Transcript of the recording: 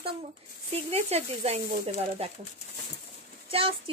একদম signature design বলতে পারো। দেখো, জাস্ট।